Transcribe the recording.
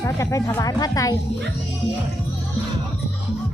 เราจะไปถวายพระไตร